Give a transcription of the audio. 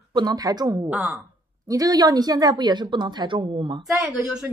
不能抬重物。啊。你这个腰，你现在不也是不能抬重物吗？再一个就是。